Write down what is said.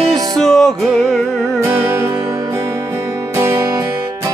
속을.